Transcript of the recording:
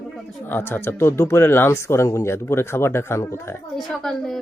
আচ্ছা আচ্ছা, তো দুপুরে লাঞ্চ করেন কোন জায়গায়? দুপুরে খাবারটা খান কোথায়? এই সকালে।